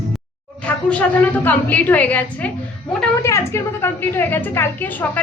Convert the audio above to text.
ঠাকুর সাজানো তো কমপ্লিট হয়ে গেছে, মোটামুটি আজকের মতো কমপ্লিট হয়ে গেছে। কালকে সকালে।